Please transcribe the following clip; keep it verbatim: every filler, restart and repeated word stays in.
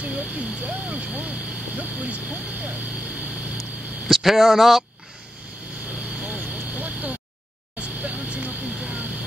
Up and down. Look what he's pointing at. It's powering up. Oh, what the? It's bouncing up and down.